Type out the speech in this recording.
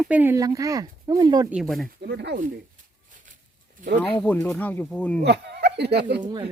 เป็นเห็นหลังคาแล้วมันรถอีกบ่น่ะ ก็รถเท่านี่ เอาพุ่นรถเฮาอยู่พุ่น ลงมา